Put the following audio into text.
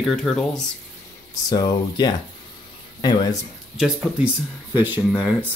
Bigger turtles. So yeah. Anyways, just put these fish in there.